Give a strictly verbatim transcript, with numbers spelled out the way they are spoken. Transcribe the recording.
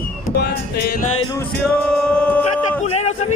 Ante la ilusión. ¡Culeros!